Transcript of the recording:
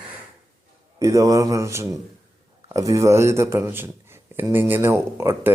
വിധവ pension, അവിവാഹിത pension എന്നിങ്ങനെ.